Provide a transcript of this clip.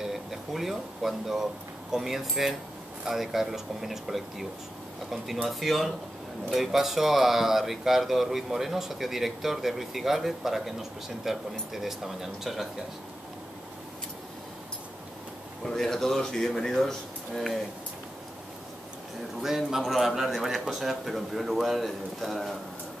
De julio, cuando comiencen a decaer los convenios colectivos. A continuación, doy paso a Ricardo Ruiz Moreno, socio director de Ruiz y Gálvez, para que nos presente al ponente de esta mañana. Muchas gracias. Buenos días a todos y bienvenidos. Rubén, vamos a hablar de varias cosas, pero en primer lugar está